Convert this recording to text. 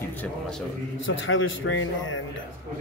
Keep the chip on my shoulder. So Tyler Strain and